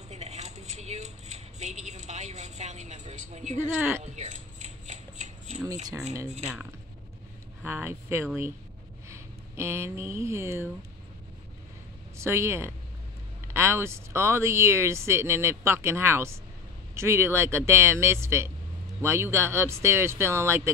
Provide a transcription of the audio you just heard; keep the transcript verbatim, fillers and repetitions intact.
Something that happened to you, maybe even by your own family members when you were a Look at that. child here. Let me turn this down. Hi, Philly. Anywho. So, yeah. I was all the years sitting in that fucking house, treated like a damn misfit, while you got upstairs feeling like the